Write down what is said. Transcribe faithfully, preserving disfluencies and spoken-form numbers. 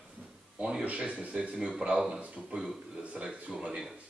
Oni još šest meseci imaju pravo da nastupaju za selekciju omladinaca.